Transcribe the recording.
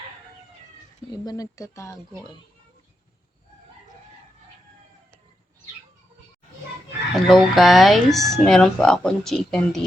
Yung iba nagtatago eh. Hello guys, meron po akong chicken dito.